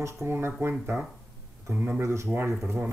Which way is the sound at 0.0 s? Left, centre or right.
Right.